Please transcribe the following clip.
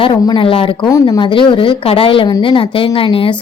ரொம்ப நல்லாயிருக்கும். இந்த மாதிரி ஒரு கடாயில் வந்து நான் தேங்காய் எண்ணெயை